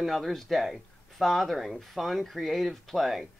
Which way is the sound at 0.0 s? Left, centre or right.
Centre.